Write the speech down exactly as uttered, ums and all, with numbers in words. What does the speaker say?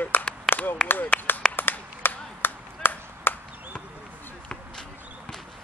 Well worked.